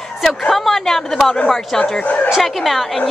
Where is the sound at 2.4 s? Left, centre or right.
Centre.